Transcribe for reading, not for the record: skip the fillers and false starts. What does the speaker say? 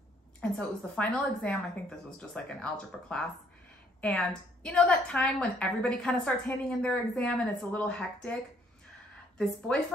And so it was the final exam. I think this was just like an algebra class. And you know that time when everybody kind of starts handing in their exam and it's a little hectic? This boy